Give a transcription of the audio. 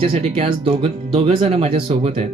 याच्यासाठी की आज दोघं दोघं जण माझ्या सोबत आहेत.